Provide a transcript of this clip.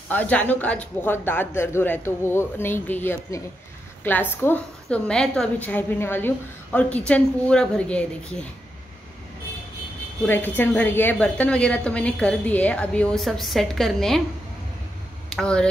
जानू का आज बहुत दांत दर्द हो रहा है तो वो नहीं गई है अपने क्लास को। तो मैं तो अभी चाय पीने वाली हूँ। और किचन पूरा भर गया है, देखिए पूरा किचन भर गया है। बर्तन वगैरह तो मैंने कर दिए है, अभी वो सब सेट करने हैं। और।